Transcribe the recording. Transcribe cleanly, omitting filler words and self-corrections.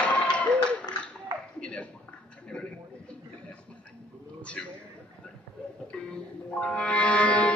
In F minor. Okay, ready? In F minor. 2, 3.